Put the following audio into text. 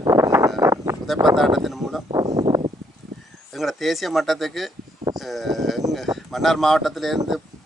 உதைப்பந்தாட்டத்தின் மூலம் எங்களோட தேசிய மட்டத்துக்கு எங்கள் மன்னார் மாவட்டத்திலேருந்து.